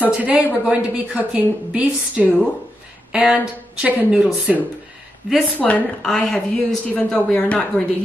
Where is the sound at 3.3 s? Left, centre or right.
Centre.